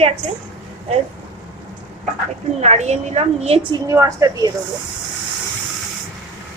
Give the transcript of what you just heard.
আছে, একটু নাড়িয়ে নিলাম, নিয়ে চিংড়ি মাছটা দিয়ে দেবো।